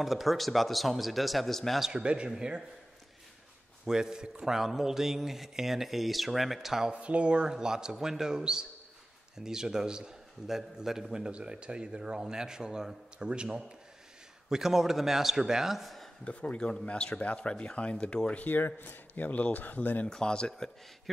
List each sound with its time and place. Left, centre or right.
0.0 s speech: centre
1.9 s a man's voice: right
3.8 s a man's voice: centre
6.9 s a man's voice: right; by 11.2 s centre
11.2 s a man's voice: right
14.5 s a man's voice: centre
16.3 s a man's voice: left
18.8 s speech: left
20.1 s a man's voice: left